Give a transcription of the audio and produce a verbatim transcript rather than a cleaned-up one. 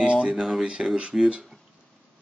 Den habe ich ja gespielt.